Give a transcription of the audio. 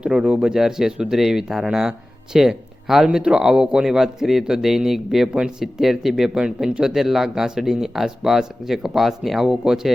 મિત્રો રૂ બજાર છે સુધરે એવી ધારણા છે. હાલ મિત્રો આવકોની વાત કરીએ તો દૈનિક 2.70થી 2.75 લાખ ગાંસડીની આસપાસ જે કપાસની આવકો છે.